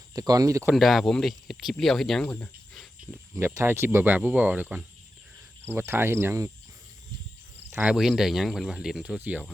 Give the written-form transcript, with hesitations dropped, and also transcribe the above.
แต่ก่อนมีแต่คนด่าผมเด้เฮ็ดคลิปเลี้ยวเฮ็ดหยังเพิ่นน่ะ แบบถ่ายคลิปบ้าๆบอๆแต่ก่อน ว่าถ่ายเฮ็ดหยัง ถ่ายบ่เห็นได้หยังเพิ่นว่าเล่นโซเชียล